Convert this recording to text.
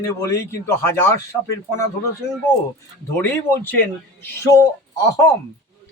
বলেই কিন্তু হাজার সাপের ফনা ধরেছেন গো, ধরেই বলছেন সো অহম।